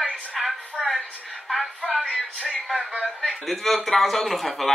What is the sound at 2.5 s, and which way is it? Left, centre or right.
Speech, centre.